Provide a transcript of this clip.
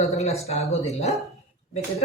ಅದರಲ್ಲಿ ಅಷ್ಟು ಆಗೋದಿಲ್ಲ. ಬೇಕಿದ್ರೆ.